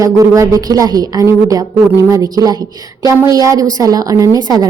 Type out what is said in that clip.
गुरुवार देखील आहे आणि उद्या पौर्णिमा देखील आहे, त्यामुळे या दिवसाला अनन्यसाधारण.